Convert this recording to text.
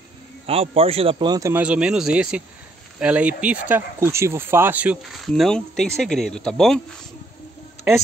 Ah, o porte da planta é mais ou menos esse. Ela é epífita, cultivo fácil, não tem segredo, tá bom?